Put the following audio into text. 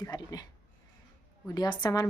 পারি না। ওইটি হচ্ছে আমার।